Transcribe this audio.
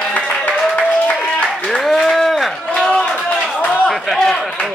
Yeah!